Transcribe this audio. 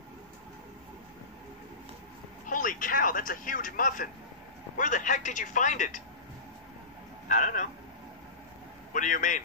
Holy cow, that's a huge muffin. Where the heck did you find it? I don't know. What do you mean?